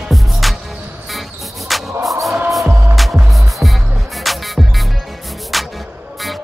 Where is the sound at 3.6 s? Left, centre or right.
Right.